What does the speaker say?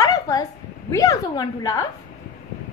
All of us, we also want to laugh.